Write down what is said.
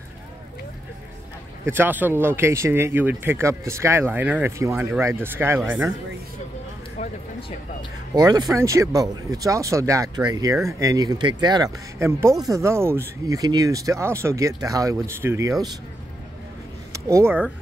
It's also the location that you would pick up the Skyliner if you wanted to ride the Skyliner. Or the Friendship Boat. Or the Friendship Boat. It's also docked right here, and you can pick that up. And both of those you can use to also get to Hollywood Studios. Or